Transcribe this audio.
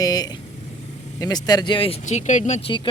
Ni Mr. J. Checkered man, checkered.